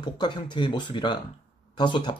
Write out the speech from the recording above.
복합 형태의 모습이라 다소